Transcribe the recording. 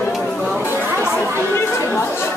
Too much.